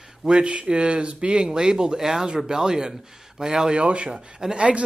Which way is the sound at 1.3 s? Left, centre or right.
Right.